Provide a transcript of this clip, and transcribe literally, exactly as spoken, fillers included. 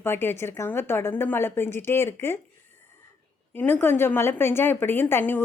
பாட்டி வச்சுருக்காங்க. தொடர்ந்து மழை பெஞ்சிட்டே இருக்குது. இன்னும் கொஞ்சம் மழை பெஞ்சால் எப்படியும் தண்ணி.